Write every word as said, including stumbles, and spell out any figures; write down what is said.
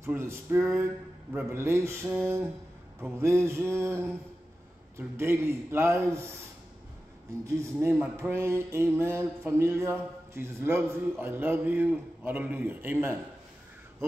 Through the Spirit, revelation, provision, through daily lives. In Jesus' name I pray. Amen. Familia, Jesus loves you. I love you. Hallelujah. Amen.